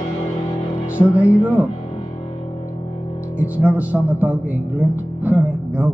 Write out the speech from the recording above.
So there you go. It's not a song about England. No.